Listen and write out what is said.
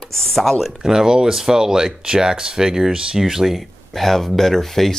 Solid. And I've always felt like Jakks figures usually have better face.